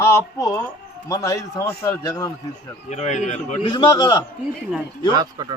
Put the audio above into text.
ఆ అప్పు మన 5 సంవత్సరాలు జగనన్న తీర్చాడు. 25,000 కోట్లు. నిజమా కదా?